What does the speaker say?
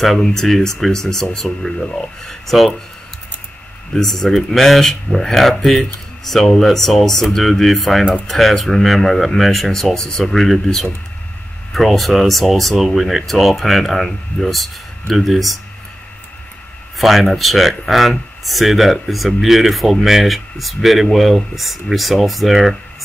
70, squeeze is also really low. So this is a good mesh, we're happy. So let's also do the final test. Remember that meshing is also a really visual process. Also we need to open it and just do this final check and see that it's a beautiful mesh. It's very well resolved there.